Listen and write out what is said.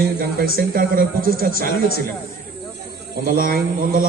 ডান পায়ের সেন্টার করার প্রচেষ্টা চালিয়েছিলেন। On the line, on the.